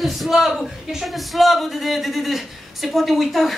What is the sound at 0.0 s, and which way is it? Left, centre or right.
A woman's voice, centre.